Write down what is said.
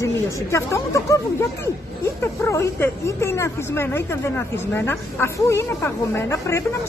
Ζημίωση. Και αυτό μου το κόβουν. Γιατί; Είτε είναι ανθισμένα είτε δεν είναι ανθισμένα, αφού είναι παγωμένα πρέπει να μας